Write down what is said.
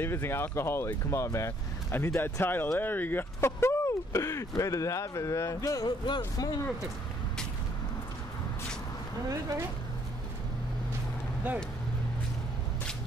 David's an alcoholic. Come on, man. I need that title. There we go. Made it happen, man. Yeah, come on here. Right here. There.